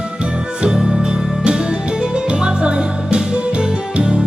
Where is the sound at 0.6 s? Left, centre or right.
Centre.